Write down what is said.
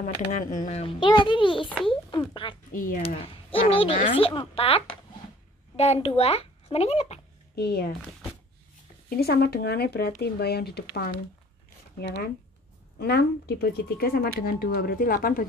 Sama dengan 6. Ini berarti diisi 4. Iya. Ini diisi 4 dan 2 sama dengan 8. Iya. Ini sama dengannya berarti Mbak yang di depan. Ya kan? 6 dibagi 3 sama dengan 2, berarti 8 bagi